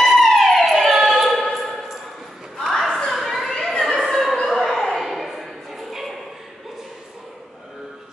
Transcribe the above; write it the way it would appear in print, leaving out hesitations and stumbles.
Awesome, Marianne, that was so good.